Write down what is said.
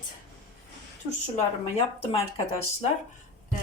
Turşularımı yaptım arkadaşlar.